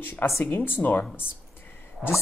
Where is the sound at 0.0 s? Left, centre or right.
Left.